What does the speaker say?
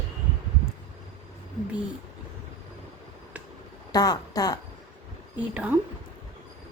B. టా టా. Eta.